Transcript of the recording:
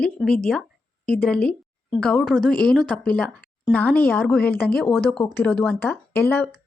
ವಿದ್ಯಾ, ಇದರಲ್ಲಿ ಗೌಡ್ರದು ಏನೂ ತಪ್ಪಿಲ್ಲ, ನಾನೇ ಯಾರಿಗೂ ಹೇಳ್ದಂಗೆ ಓದೋಕೆ ಹೋಗ್ತಿರೋದು ಅಂತ ಎಲ್ಲ.